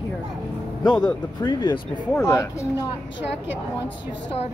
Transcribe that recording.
Here. No, the previous, before that. I cannot check it once you start.